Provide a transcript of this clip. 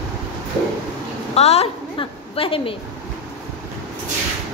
और वह में।